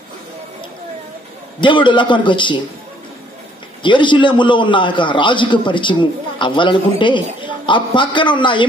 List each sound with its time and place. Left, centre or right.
1.6 s a man's voice: centre
3.8 s a man's voice: centre